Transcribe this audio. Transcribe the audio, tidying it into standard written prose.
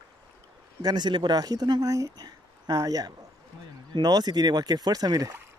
Gánesele por abajito nomás ahí. Ah, ya. No, si tiene cualquier fuerza, mire.